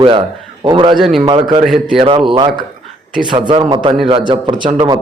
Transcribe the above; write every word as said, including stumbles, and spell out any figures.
ओमराजे निंबाळकर हे तेरा लाख तीस हजार मतांनी राज्यात प्रचंड मत.